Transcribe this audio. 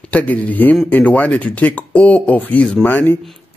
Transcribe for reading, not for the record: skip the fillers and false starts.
Targeted him and wanted to take all of his money.